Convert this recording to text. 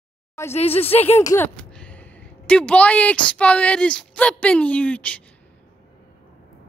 Guys, there's a second clip. Dubai Expo, it is flipping huge.